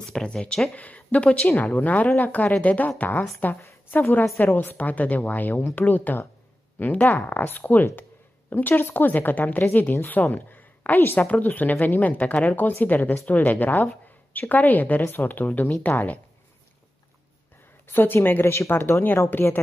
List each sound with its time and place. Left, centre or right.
0.1 s a woman's voice: centre; by 15.7 s left
17.8 s speech: left
19.3 s speech: left